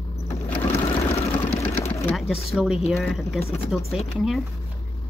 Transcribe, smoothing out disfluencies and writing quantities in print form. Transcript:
Yeah, just slowly here because it's too thick in here.